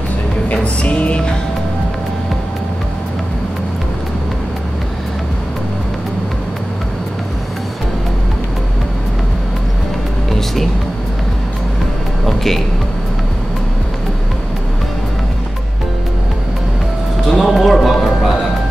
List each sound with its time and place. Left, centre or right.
0.5 s music: left
10.3 s music: centre
12.3 s music: centre
17.3 s music: centre